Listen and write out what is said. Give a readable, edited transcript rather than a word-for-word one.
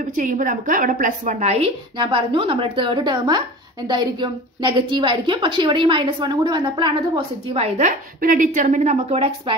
ചെയ്യുമ്പോൾ നമുക്ക് അവിടെ +1 ആയി. ഞാൻ പറഞ്ഞു നമ്മുടെ തേർഡ് ടേം എന്തായിരിക്കും? നെഗറ്റീവ് ആയിരിക്കും. പക്ഷെ ഇവിടെ ഈ -1 കൂടി വന്നപ്പോഴാണ് അത് പോസിറ്റീവ് ആയത്. പിന്നെ ഡിറ്റർമിനന്റ് നമുക്ക് ഇവിടെ എക്സ്പാൻഡ്.